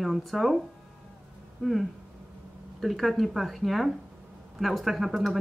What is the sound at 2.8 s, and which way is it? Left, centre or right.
Speech, centre.